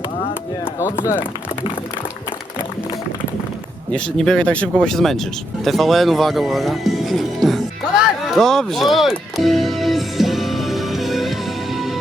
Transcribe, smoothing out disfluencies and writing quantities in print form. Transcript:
Dobrze. Nie biegaj tak szybko, bo się zmęczysz. TVN, uwaga, uwaga. Dobrze.